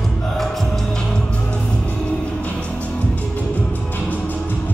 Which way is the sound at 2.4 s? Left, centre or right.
Left.